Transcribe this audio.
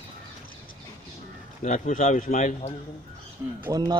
Rajput Saheb Ismail.